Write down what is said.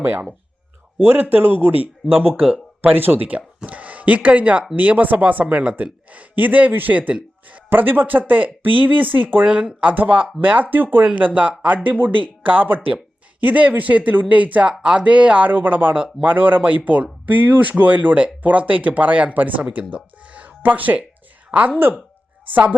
മനോരമയാണോ? ഒരു തെളിവ് കൂടി നമുക്ക് പരിശോധിക്കാം. ഇക്കഴിഞ്ഞ നിയമസഭാ സമ്മേളനത്തിൽ ഇതേ വിഷയത്തിൽ പ്രതിപക്ഷത്തെ PVC കുഴലൻ അഥവാ മാത്യു കുഴലൻ എന്ന അടിമുടി കാപട്യം ഇതേ വിഷയത്തിൽ ഉന്നയിച്ച അതേ ആരോപണമാണ് മനോരമ ഇപ്പോൾ പീയൂഷ് ഗോയലിലൂടെ പുറത്തേക്ക് പറയാൻ പരിശ്രമിക്കുന്നത്. പക്ഷേ അന്നും സഭ